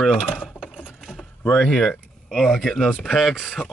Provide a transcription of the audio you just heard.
Real. Right here. Oh, getting those pecs.